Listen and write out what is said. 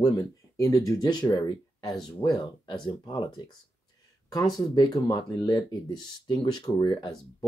Women in the judiciary as well as in politics. Constance Baker Motley led a distinguished career as